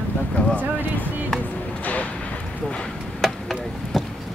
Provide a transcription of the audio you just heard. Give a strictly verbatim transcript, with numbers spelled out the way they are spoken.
中はめっちゃ嬉しいです。どうぞ。